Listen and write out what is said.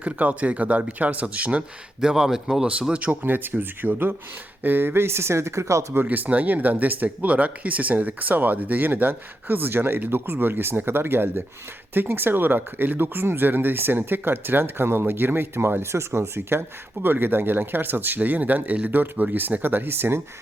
46'ya kadar bir kar satışının devam etme olasılığı çok net gözüküyordu. Ve hisse senedi 46 bölgesinden yeniden destek bularak hisse senedi kısa vadede yeniden hızlıca 59 bölgesine kadar geldi. Tekniksel olarak 59'un üzerinde hissenin tekrar trend kanalına girme ihtimali söz konusuyken bu bölgeden gelen kar satışıyla yeniden 54 bölgesine kadar hissenin